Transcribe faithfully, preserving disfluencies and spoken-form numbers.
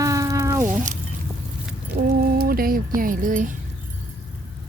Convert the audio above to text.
าว โอ้ ได้ใหญ่เลย